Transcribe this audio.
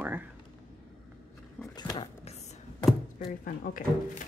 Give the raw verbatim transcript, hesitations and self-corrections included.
More trucks. It's very fun. Okay.